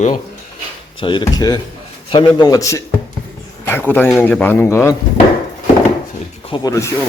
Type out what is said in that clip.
자, 이렇게 삼연동 같이 밟고 다니는 게 많은 건, 자, 이렇게 커버를 씌워.